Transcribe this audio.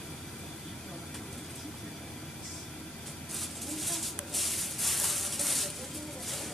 インターネットが中継になります。